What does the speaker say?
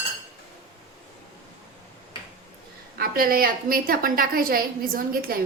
आपल्याला यात मेथ्या पण टाकायच्या आहे, भिजवून घेतल्या.